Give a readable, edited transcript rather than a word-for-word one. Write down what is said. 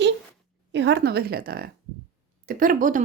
І гарно виглядає. Тепер будемо